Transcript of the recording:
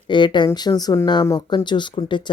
ఏ tensions ఉన్నా మొక్కను చూసుకుంటే.